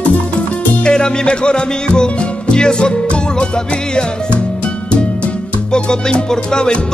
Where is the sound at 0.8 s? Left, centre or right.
Left.